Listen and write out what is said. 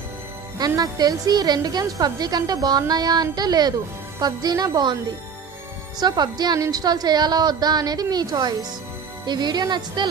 And నాకు తెలిసి ఈ రెండు గేమ్స్ పబ్జీ కంటే బాగున్నాయా అంటే లేదు, పబ్జీనే బాగుంది. So PUBG uninstall చేయాలా వద్దా అనేది మీ చాయిస్. ఈ వీడియో నచ్చితే